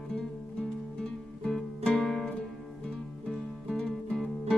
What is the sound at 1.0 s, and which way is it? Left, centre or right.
Music, centre.